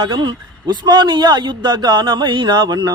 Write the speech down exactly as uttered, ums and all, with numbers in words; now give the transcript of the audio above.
ఉస్మానియా యుద్ధ గానమైన వన్న.